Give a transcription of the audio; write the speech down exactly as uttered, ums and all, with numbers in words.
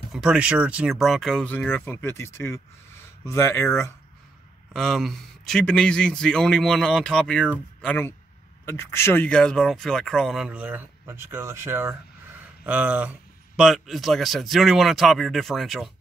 I'm pretty sure it's in your Broncos and your F one fifties too, of that era. Um, cheap and easy. It's the only one on top of your, I don't, I'd show you guys, but I don't feel like crawling under there. I just go to the shower. Uh, but it's like I said, it's the only one on top of your differential.